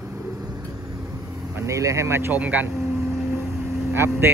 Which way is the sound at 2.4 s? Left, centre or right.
Right.